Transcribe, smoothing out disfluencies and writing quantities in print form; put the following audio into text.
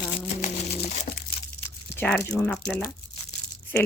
Charge होऊन आपल्याला. Sale.